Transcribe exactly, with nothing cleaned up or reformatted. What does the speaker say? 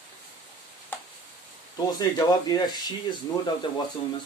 तो उसने जवाब दिया, "She is no doubt a what's.